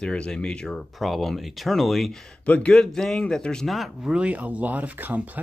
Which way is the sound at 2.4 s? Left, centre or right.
Centre.